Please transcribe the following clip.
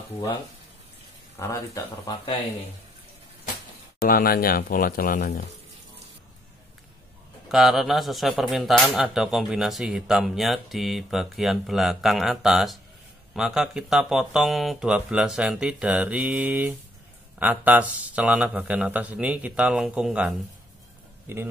Buang karena tidak terpakai ini celananya, pola celananya. Karena sesuai permintaan ada kombinasi hitamnya di bagian belakang atas, maka kita potong 12 cm dari atas celana bagian atas ini kita lengkungkan. Ini.